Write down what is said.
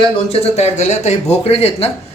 लोणच्याचं तयार झालं. आता हे भोकरे जे आहेत ना.